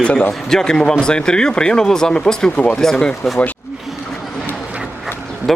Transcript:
Це да. Дякуємо вам за інтерв'ю. Приємно було з вами поспілкуватися. Дякую, до побачення.